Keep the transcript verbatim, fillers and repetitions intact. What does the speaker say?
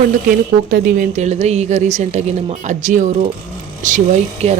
ಏನಕ್ಕೆ ಹೋಗ್ತಾ ಇದ್ದೀವಿ ಅಂತ ಹೇಳಿದ್ರೆ, ಈಗ ರೀಸೆಂಟಾಗಿ ನಮ್ಮ ಅಜ್ಜಿಯವರು ಶಿವೈಕ್ಯ.